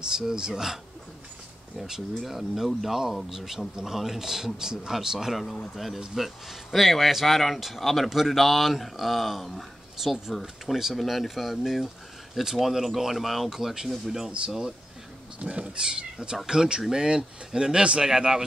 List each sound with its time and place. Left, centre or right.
0.1 s speech: centre
1.8 s speech: centre
15.3 s speech: right